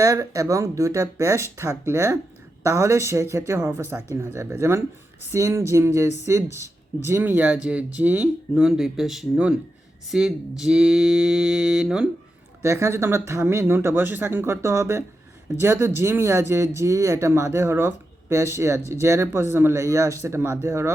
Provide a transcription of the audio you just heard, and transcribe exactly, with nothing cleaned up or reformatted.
এবং দুইটা পেশ থাকলে তাহলে সেই ক্ষেত্রে হরফ সাকিন হয়ে যাবে। যেমন সিন জিম যে সিজ, জিম ইয়া যে জি, নুন দুই পেশ নুন, সি জি নুন। তো এখানে যদি আমরা থামি, নুনটা অবশ্যই সাকিন করতে হবে। যেহেতু জিম ইয়া যে জি এটা মাদে হরফ, পেশ ইয়া জেরের পর ইয়া আসছে, এটা মাদে হরফ।